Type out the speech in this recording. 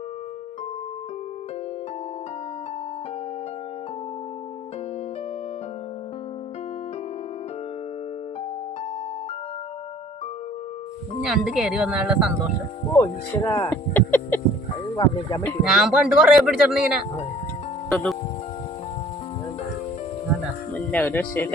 ഞണ്ട് കയറി വന്നാലുള്ള സന്തോഷം. ഓ ഈശ്വരാ, അത് വർണ്ണിക്കാൻ പറ്റില്ല. ഞാൻ പണ്ട് കൊറേ പിടിച്ചിട്ടുണ്ട് ഇങ്ങനെ. ഇല്ല, ഒരു രക്ഷയില്ല.